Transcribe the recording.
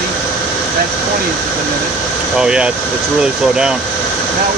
That's 20 inches a minute. Oh yeah, it's really slowed down. Now